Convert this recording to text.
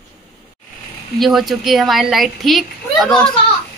ये हो चुकी है हमारी लाइट ठीक। और।